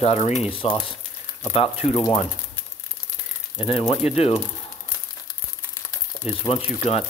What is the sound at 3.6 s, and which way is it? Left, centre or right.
Speech, left.